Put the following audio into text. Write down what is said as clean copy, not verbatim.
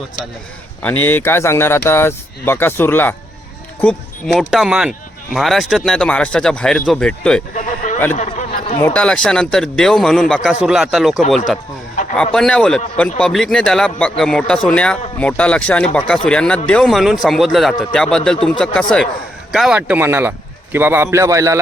होत चाललं. आणि काय सांगणार आता, बकासूरला खूप मोठा मान महाराष्ट्रात नाही तर महाराष्ट्राच्या बाहेर जो भेटतोय आणि मोठा लक्षानंतर देव म्हणून बकासूरला आता लोक बोलतात. आपण नाही बोलत, पण पब्लिकने त्याला मोठा सोन्या, मोठा लक्ष आणि बकासूर यांना देव म्हणून संबोधलं जातं. त्याबद्दल तुमचं कसं आहे, काय वाटतं मनाला की बाबा आपल्या बैलाला?